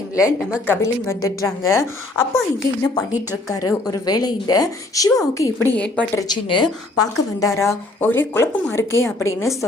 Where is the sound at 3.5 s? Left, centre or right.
Left.